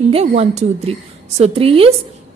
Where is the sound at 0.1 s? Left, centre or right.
Right.